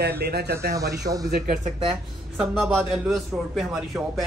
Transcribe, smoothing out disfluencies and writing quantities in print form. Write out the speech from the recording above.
लेना चाहते हैं हमारी शॉप विजिट कर सकता है। समनाबाद LOS road पे हमारी शॉप है।